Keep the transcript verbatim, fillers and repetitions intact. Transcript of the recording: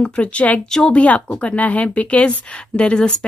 Project जो भी आपको करना है, because there is a.